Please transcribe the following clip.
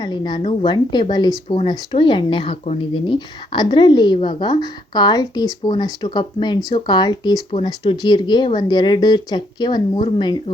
ಅಲ್ಲಿ ನಾನು 1 ಟೇಬಲ್ ಸ್ಪೂನಷ್ಟು ಎಣ್ಣೆ ಹಾಕ್ಕೊಂಡಿದ್ದೀನಿ. ಅದರಲ್ಲಿ ಇವಾಗ 1/4 ಟೀ ಸ್ಪೂನಷ್ಟು ಕಪ್ಪು ಮೆಣಸು, 1/4 ಟೀ ಸ್ಪೂನಷ್ಟು ಜೀರಿಗೆ, ಒಂದೆರಡು ಚಕ್ಕೆ, ಒಂದು 3.